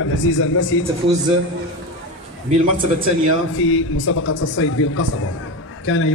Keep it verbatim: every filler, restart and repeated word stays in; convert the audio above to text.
عبد العزيز الماسي تفوز بالمرتبة الثانية في مسابقة الصيد بالقصبة. كان.